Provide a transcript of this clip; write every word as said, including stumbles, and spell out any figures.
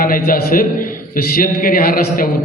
आणायचा असेल तर शेतकरी हा रस्त्यावर.